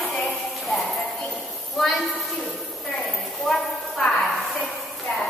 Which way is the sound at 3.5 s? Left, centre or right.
Centre.